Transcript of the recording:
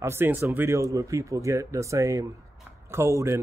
I've seen some videos where people get the same code and